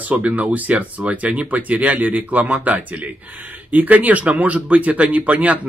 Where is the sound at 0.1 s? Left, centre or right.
Right.